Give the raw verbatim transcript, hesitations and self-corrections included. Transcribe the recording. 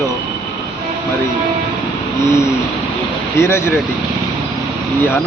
మరి ఈ ధీరజ్ రెడ్డి ఈ హను.